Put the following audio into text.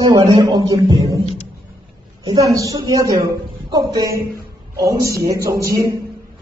台湾的王金平会当率领著各地王氏的宗亲。